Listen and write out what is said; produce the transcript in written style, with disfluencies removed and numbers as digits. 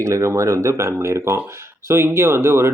இருக்கிற மாதிரி வந்து பிளான் பண்ணியிருக்கோம். ஸோ இங்கே வந்து ஒரு